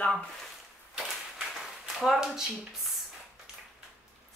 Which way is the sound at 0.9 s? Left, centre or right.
Centre.